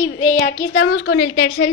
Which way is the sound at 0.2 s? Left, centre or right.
Left.